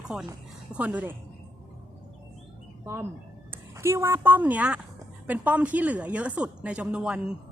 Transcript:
คนทุกคนดูดิ ป้อม กี้ว่าป้อมเนี้ย เป็นป้อมที่เหลือเยอะสุดในจำนวน